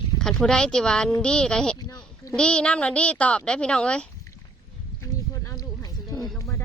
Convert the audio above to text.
คันผู้ใดที่ว่าดีก็ พี่น้องคือ ดีน้ำน่ะดีตอบได้พี่น้องเอ้ย มีคนเอาลูกใหายก็เลยลงมาได